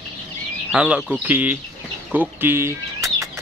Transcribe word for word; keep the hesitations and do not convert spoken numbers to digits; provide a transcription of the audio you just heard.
Halo Cookie, Cookie.